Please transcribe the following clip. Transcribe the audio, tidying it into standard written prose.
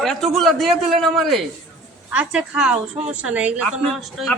এতগুলা দিয়ে দিলেন আমারে। আচ্ছা খাও, সমস্যা নাই, এগুলো তো নষ্ট।